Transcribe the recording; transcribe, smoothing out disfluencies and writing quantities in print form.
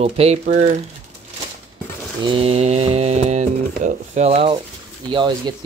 Little paper, and oh, fell out. You always get